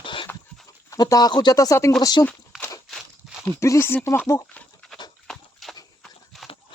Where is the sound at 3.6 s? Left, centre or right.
Left.